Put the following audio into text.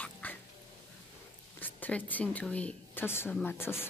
스트레칭 조이 첫 수업 마쳤습니다.